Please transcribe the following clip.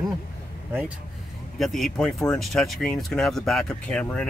Right? You got the 8.4 inch touchscreen. It's going to have the backup camera in